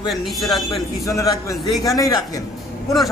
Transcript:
নিচে রাখবেন, পিছনে রাখবেন, যেখানেই রাখেন কোনো।